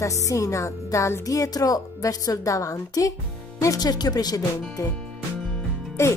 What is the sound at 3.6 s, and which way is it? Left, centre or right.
Speech, left.